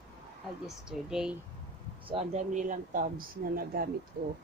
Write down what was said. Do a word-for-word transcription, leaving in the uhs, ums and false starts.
uh, yesterday. So, ang dami nilang tubs na nagamit ko.